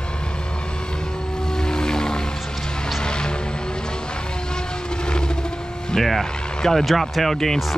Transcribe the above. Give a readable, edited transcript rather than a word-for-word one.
Yeah, got a drop tail gain